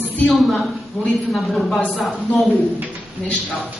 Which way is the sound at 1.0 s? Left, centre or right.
Centre.